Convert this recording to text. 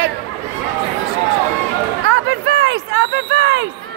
Up and face! Up and face!